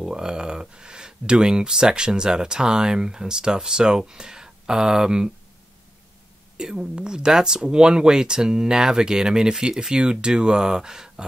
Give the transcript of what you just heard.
Doing sections at a time and stuff. So that's one way to navigate. I mean, if you do a